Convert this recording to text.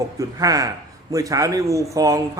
6.5 เมื่อเช้านี้วูคอง